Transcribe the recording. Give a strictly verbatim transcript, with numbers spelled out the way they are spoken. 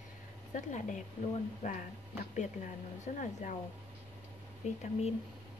Rất là đẹp luôn và đặc biệt là nó rất là giàu vitamin.